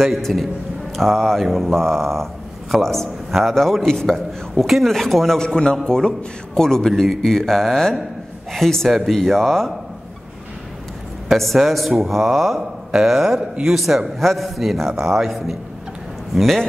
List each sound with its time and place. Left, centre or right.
0.3 s a man's voice: centre
1.4 s a man's voice: centre
5.4 s a man's voice: centre
11.2 s a sound: centre
12.0 s a man's voice: centre
12.5 s a man's voice: centre